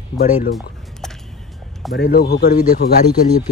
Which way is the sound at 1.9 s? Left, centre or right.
Left.